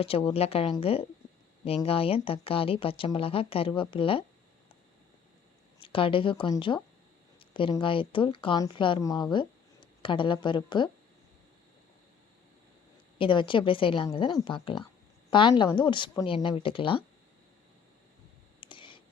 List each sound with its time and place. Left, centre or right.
0.0 s speech: left
5.8 s speech: left
13.1 s speech: left
18.6 s clicking: left